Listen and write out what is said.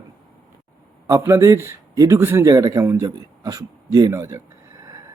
আপনাদের এডুকেশনের জায়গাটা কেমন যাবে, আসুন জেনে নেওয়া যাক।